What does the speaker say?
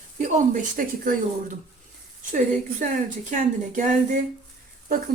Bir 15 dakika yoğurdum. Şöyle güzelce kendine geldi. Bakın.